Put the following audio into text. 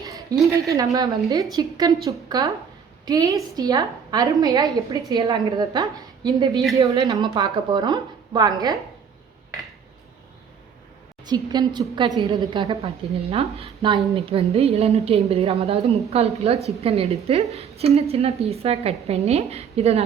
இன்றைக்கு நம்ம வந்து சிக்கன் சுக்கா டேஸ்டியாக அருமையாக எப்படி செய்யலாங்கிறத தான் இந்த வீடியோவில் நம்ம பார்க்க போகிறோம். வாங்க. சிக்கன் சுக்கா செய்கிறதுக்காக பார்த்திங்கன்னா நான் இன்றைக்கி வந்து 750 கிராம், அதாவது 3/4 கிலோ சிக்கன் எடுத்து சின்ன சின்ன பீஸாக கட் பண்ணி இதை